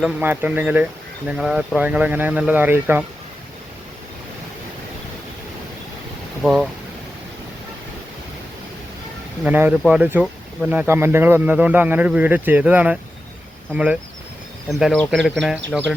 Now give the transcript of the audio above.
മാറ്റമുണ്ടെങ്കിൽ നിങ്ങളെ അഭിപ്രായങ്ങൾ എങ്ങനെയാണെന്നുള്ളത് അറിയിക്കണം. അപ്പോൾ ഇങ്ങനെ ഒരുപാട് പിന്നെ കമൻറ്റുകൾ വന്നതുകൊണ്ട് അങ്ങനെ ഒരു വീഡിയോ ചെയ്തതാണ്. നമ്മൾ എന്താ ലോക്കൽ എടുക്കണേ, ലോക്കൽ.